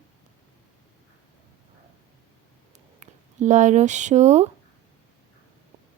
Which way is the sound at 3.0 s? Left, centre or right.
Right.